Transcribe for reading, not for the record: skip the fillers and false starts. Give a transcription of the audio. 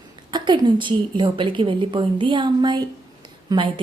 అక్కడి నుంచి లోపలికి వెళ్ళిపోయింది ఆ అమ్మాయి. మైథిలి.